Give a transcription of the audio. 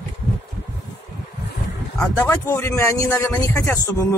Отдавать вовремя они, наверное, не хотят, чтобы мы